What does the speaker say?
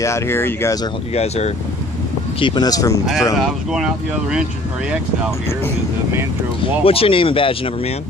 Out here, you guys are keeping us from. I was going out the other entrance or the exit out here. The manager of Walmart. What's your name and badge number, man?